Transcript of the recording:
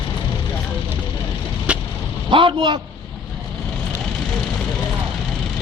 ถอดหมวก